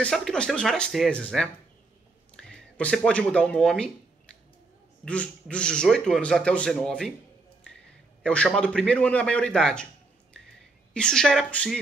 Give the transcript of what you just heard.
Você sabe que nós temos várias teses, né? Você pode mudar o nome dos 18 anos até os 19, é o chamado primeiro ano da maioridade. Isso já era possível.